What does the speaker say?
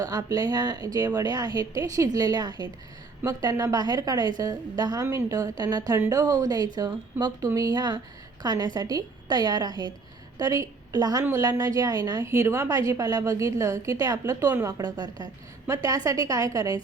आपल्या ह्या जे वडे आहेत ते शिजलेले आहेत. मग त्यांना बाहेर काढायचं, 10 मिनटं त्यांना थंड होऊ द्यायचं. मग तुम्ही ह्या खाण्यासाठी तयार आहेत. तरी लहान मुलांना जे आहे ना, हिरवा भाजीपाला बघितलं की ते आपलं तोंड वाकडं करतात. मग त्यासाठी काय करायचं?